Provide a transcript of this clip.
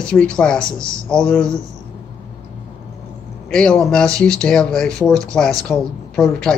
Three classes, although ALMS used to have a fourth class called Prototype.